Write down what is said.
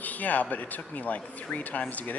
Yeah, but it took me like 3 times to get